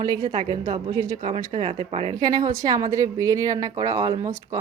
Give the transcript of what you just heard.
লেগেছে তা কিন্তু অবশ্যই নিচে কমেন্টস করে জানাতে পারেন। এখানে হচ্ছে আমাদের বিরিয়ানি রান্না করা অলমোস্ট।